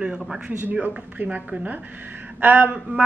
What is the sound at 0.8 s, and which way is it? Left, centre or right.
Speech, right.